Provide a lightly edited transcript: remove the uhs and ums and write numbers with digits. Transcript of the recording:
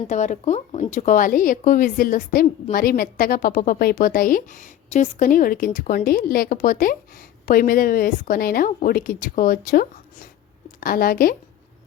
వరకు ఉంచుకోవాలి. ఎక్కువ విజిల్ వస్తే మరీ మెత్తగా పప్పు పప్పు అయిపోతాయి. చూసుకొని ఉడికించుకోండి, లేకపోతే పొయ్యి మీద వేసుకొని అయినా ఉడికించుకోవచ్చు. అలాగే.